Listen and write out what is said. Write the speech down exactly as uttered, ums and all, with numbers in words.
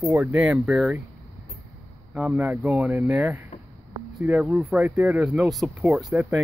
Four Danbury. I'm not going in there. See that roof right there? There's no supports. That thing.